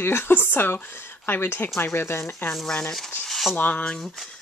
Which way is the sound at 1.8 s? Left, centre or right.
Left.